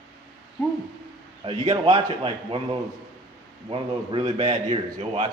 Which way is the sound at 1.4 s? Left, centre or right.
Right.